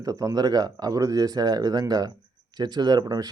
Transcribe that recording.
తొందరగా అభివృద్ధి చేసే విధంగా చర్చలు జరపడం.